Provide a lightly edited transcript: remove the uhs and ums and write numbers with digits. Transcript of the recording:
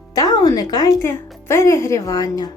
Та уникайте перегрівання.